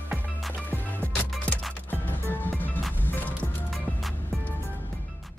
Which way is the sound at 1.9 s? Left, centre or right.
Left.